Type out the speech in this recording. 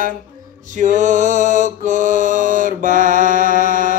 Syukur.